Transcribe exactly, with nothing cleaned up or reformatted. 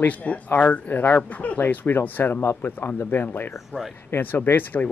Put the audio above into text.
Least our at our place, we don't set them up with on the ventilator. Right. And so basically.